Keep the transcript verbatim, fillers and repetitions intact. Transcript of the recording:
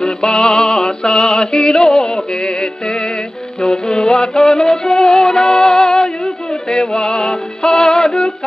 翼広げて呼ぶ若の空行く手ははるか。